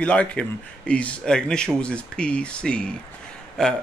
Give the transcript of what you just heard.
You like him. His initials is PC.